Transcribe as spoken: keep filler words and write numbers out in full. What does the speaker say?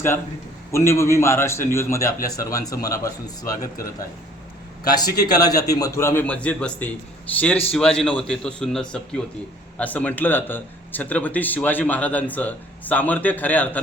नमस्कार, पुण्यभूमी महाराष्ट्र न्यूजमध्ये आपल्या सर्वांचं मनापासून स्वागत करत आहे. काशी की कला जाती, मथुरा में मस्जिद बसती, शेर शिवाजी न होते तो सुन्नत सबकी होती, असं म्हटलं जातं. छत्रपती शिवाजी महाराजांचं सामर्थ्य खऱ्या अर्थानं.